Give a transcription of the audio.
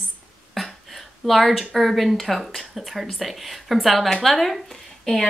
Large urban tote, that's hard to say, from Saddleback Leather. And